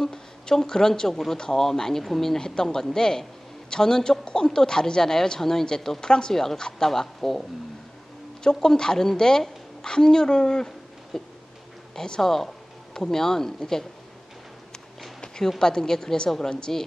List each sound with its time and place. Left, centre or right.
0.0 s speech: centre
2.3 s speech: centre
8.5 s speech: centre
15.1 s a sound: centre
15.6 s speech: centre